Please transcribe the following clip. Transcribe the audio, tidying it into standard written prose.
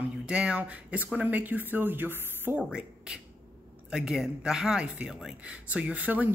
You down. It's going to make you feel euphoric. Again, the high feeling. So you're feeling